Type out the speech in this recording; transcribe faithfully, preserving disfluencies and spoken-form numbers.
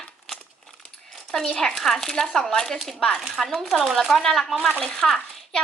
จะมีแท็กค่ะชิ้นละ สองร้อยเจ็ดสิบ บาทนะคะ นุ่ม slow แล้วก็น่ารักมากๆเลยค่ะ